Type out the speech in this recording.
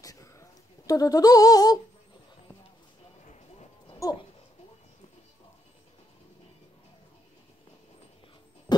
Da da da da. Oh.